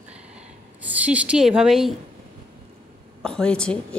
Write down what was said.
সৃষ্টি এভাবেই হয়েছে।